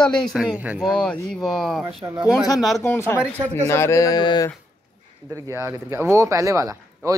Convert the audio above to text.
डाले इसने। हाँ जी। वाह जी वाह। माशाल्लाह। कौन सा नर, कौन सा? हमारी छत का नर इधर गया, किधर गया? वो पहले वाला। वो।